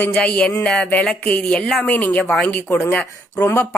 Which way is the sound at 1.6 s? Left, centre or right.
Centre.